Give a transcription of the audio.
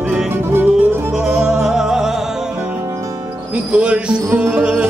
Pois.